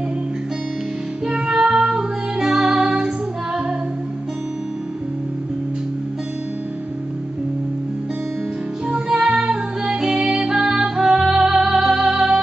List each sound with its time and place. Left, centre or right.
1.2 s music: centre
2.4 s music: centre
2.8 s music: centre
8.8 s music: right